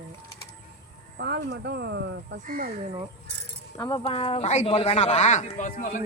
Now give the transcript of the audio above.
பால் மட்டும் பசும்பால் வேணும். நம்ம பாக்கெட் பால் வேணாவா?